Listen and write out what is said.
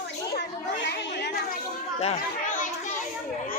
จ้า